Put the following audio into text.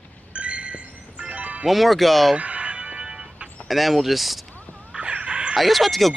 One more go. And then we'll just... I guess we'll have to go